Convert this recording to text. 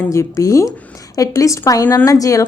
అని చెప్పి. అట్లీస్ట్ పైన.